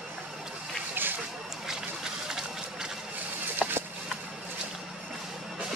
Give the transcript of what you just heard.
(no speech)